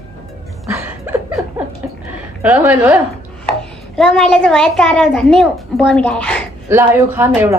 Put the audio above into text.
रमाइलो भयो? रमाइलो चाहिँ भयो, तर झन्नै बमिट आयो। ल यो खान एउटा।